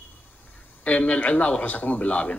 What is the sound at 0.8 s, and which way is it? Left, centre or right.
A man's voice, left.